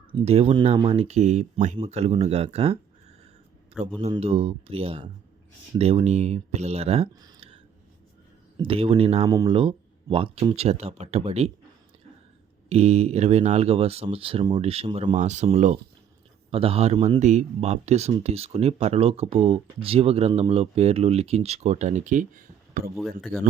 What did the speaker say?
దేవుని నామానికి మహిమ కలుగునుగాక. ప్రభునందు ప్రియ దేవుని పిల్లలారా, దేవుని నామంలో వాక్యం చేత పట్టబడి ఈ 24వ సంవత్సరము డిసెంబర్ మాసంలో 16 మంది బాప్తీసం తీసుకుని పరలోకపు జీవగ్రంథంలో పేర్లు లిఖించుకోవటానికి ప్రభు ఎంతగానో.